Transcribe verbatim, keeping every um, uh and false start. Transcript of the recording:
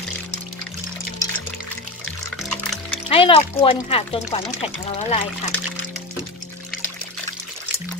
ให้เรากวนค่ะจนกว่าน้ำแข็งของเราละลายค่ะ